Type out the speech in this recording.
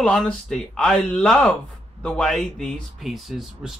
Honesty, I love the way these pieces respond.